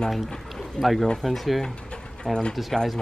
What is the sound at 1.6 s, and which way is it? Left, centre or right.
Pigeon, left.